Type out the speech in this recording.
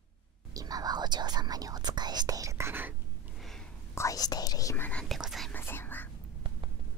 今はお嬢様にお仕えしているから、恋している暇なんてございませんわ。